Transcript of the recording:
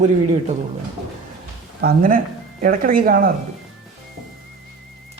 ഒരു വീഡിയോ ഇട്ടതുള്ളൂ. അപ്പം അങ്ങനെ ഇടയ്ക്കിടയ്ക്ക് കാണാറുണ്ട്.